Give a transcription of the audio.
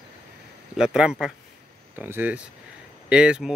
La trampa. Entonces es muy